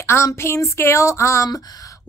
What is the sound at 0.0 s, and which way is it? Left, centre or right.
Speech, left.